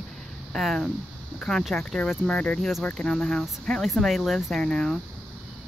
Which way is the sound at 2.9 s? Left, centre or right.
Centre.